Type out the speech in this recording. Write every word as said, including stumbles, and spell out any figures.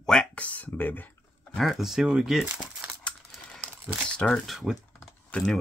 Wax, baby. All right, let's see what we get. Let's start with the new.